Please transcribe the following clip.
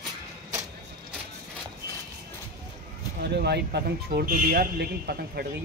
अरे भाई पतंग छोड़ तो दी यार, लेकिन पतंग फट गई।